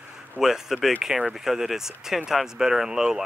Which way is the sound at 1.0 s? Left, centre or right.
Centre.